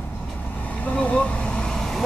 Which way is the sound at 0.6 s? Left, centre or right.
Centre.